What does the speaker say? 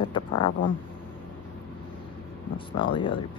The problem. I'll smell the other.